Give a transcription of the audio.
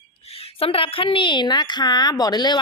สำหรับคันนี้นะคะบอกได้เลยว่า